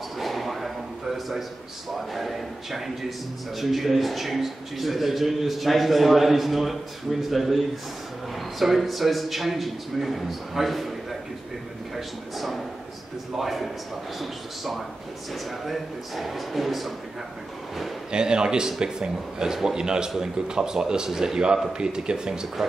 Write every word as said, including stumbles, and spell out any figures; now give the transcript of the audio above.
We might have on Thursdays, we slide that in, it changes. So Tuesday, juniors, Tuesday, Tuesday juniors, Tuesday Ladies night. ladies night, Wednesday leagues. Um, So it, so it's changing, it's moving. So hopefully that gives people an indication that some there's, there's life in this club. It's not just a sign that sits out there. There's, there's always something happening. And, and I guess the big thing is what you notice within good clubs like this is that you are prepared to give things a crack.